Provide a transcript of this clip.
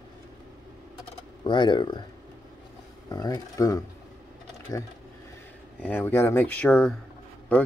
Right over. All right, boom. Okay. And we got to make sure both